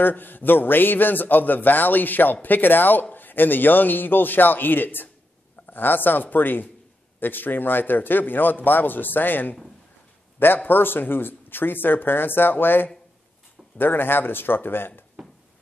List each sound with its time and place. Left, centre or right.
0.0 s speech: left